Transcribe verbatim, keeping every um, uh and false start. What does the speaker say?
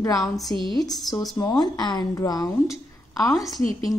Brown seeds so small and round are sleeping.